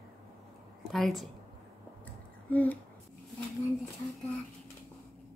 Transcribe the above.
달지? 응. 나만데 저다.